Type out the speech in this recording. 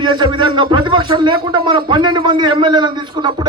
చేసే విధంగా ప్రతిపక్షం లేకుండా మనం 12 మంది ఎమ్మెల్యేలను తీసుకున్నప్పుడు.